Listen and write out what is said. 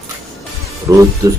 Rutus.